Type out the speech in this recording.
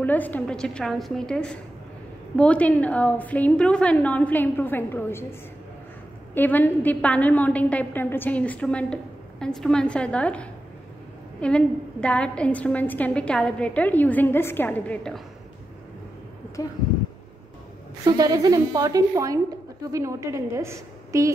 Temperature transmitters, both in flameproof and non-flameproof enclosures. Even the panel mounting type temperature instruments are there. Even that instruments can be calibrated using this calibrator. Okay. So there is an important point to be noted in this. The